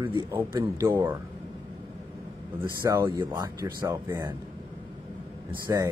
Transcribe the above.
The open door of the cell you locked yourself in and say,